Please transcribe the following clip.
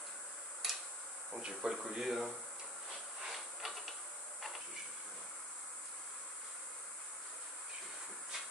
Par contre, j'ai pas le collier là. Je suis fou.